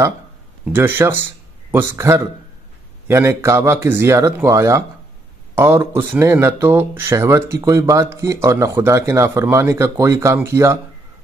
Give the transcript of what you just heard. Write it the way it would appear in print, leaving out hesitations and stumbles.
जो शख्स उस घर यानी काबा की ज़ियारत को आया और उसने न तो शहवत की कोई बात की और न खुदा की नाफरमानी का कोई काम किया।